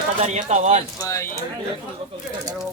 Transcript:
1051.